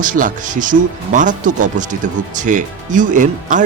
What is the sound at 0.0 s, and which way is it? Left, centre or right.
Speech, right.